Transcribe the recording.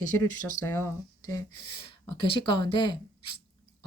계시를 주셨어요. 이제 계시 가운데.